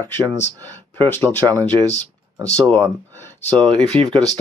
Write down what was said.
Actions, personal challenges, and so on. So if you've got a